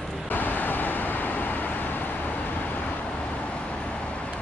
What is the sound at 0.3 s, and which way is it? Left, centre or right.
Vehicle, left.